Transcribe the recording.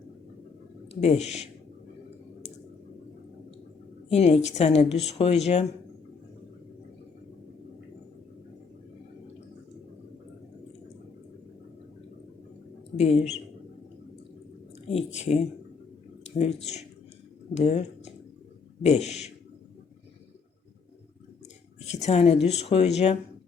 5. Yine iki tane düz koyacağım. 1, 2, 3, 4, 5. İki tane düz koyacağım.